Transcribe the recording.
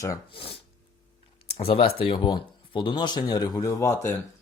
Завести його в плодоношення, регулювати.